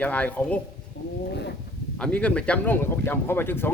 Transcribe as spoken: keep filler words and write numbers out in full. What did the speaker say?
อยากอายเขา โอ้ อ่ามีเงินไปจำนองเขาจำเขาไปจักสอง